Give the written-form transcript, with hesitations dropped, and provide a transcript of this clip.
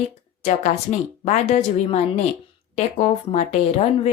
ચકાસણી બાદ જ વિમાનને ટેકઓફ માટે રનવે.